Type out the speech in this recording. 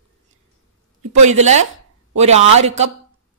இப்போ இதில் ஒரு 6 கப்